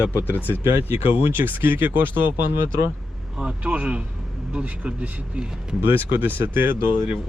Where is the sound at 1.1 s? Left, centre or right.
Right.